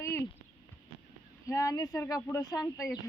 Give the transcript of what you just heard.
येईल ह्या निसर्गापुढं सांगता येत.